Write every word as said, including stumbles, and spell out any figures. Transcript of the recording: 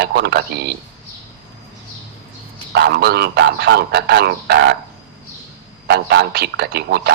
คนก็สิ ตามเบิ่งตามฟังแต่ทั้งอ่า ต่างๆทิศก็สิฮู้จัก